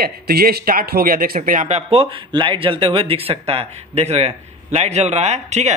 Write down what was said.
तो ये स्टार्ट हो गया, देख सकते हैं यहाँ पे आपको लाइट जलते हुए दिख सकता है, देख रहे हैं लाइट जल रहा है, ठीक है।